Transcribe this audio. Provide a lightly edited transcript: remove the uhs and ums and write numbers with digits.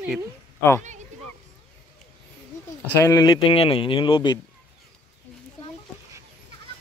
Oh. Asan yung liliting yan eh, yung lubid.